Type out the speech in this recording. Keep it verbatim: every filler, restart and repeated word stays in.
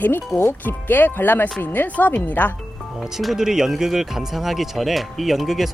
재밌고 깊게 관람할 수 있는 수업입니다. 어, 친구들이 연극을 감상하기 전에 이 연극의